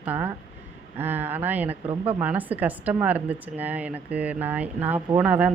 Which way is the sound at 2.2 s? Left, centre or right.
Centre.